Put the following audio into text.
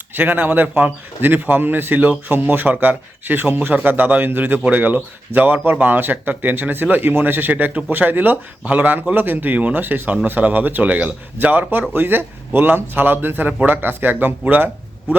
সেখানে আমাদের ফর্ম, যিনি ফর্মে ছিল সৌম্য সরকার, সেই সৌম্য সরকার দাদাও ইঞ্জুরিতে পড়ে গেল। যাওয়ার পর বাংলাদেশ একটা টেনশনে ছিল, ইমন এসে সেটা একটু পোষায় দিল, ভালো রান করলো, কিন্তু ইমনও সেই স্বর্ণসারাভাবে চলে গেল। যাওয়ার পর ওই যে বললাম সালাউদ্দিন স্যারের প্রোডাক্ট আজকে একদম পুরা পুরা।